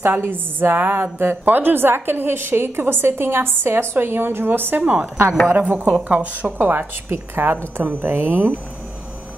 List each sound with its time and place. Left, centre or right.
0.0 s a woman's voice: right
6.6 s a woman's voice: right